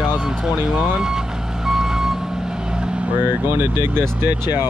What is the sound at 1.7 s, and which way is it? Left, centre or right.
Reversing beeps, centre.